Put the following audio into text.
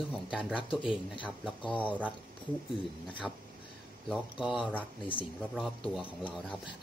รื่องของการรักตัวเองนะครับ แล้วก็รักผู้อื่นนะครับ แล้วก็รักในสิ่งรอบๆตัวของเรานะครับ